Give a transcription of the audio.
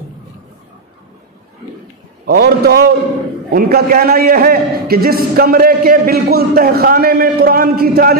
और तो और उनका कहना यह है कि जिस कमरे के बिल्कुल तहखाने में कुरान की तालीम।